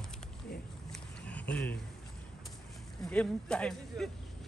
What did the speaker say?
Game time.